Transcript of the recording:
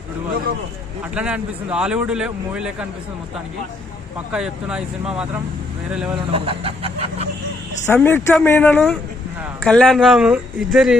అట్లనే అనిపిస్తుంది. Hollywood movie లెక్క అనిపిస్తుంది మొత్తానికి. పక్కా చెప్తున్నా, ఈ సినిమా మాత్రం వేరే లెవెల్ ఉండబోతుంది. సంయుక్త మీనన్, కళ్యాణ్ రామ్ ఇద్దరి.